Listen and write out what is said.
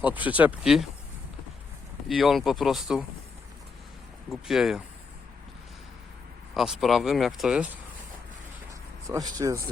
Od przyczepki i on po prostu głupieje. A z prawym jak to jest? Coś tu jest.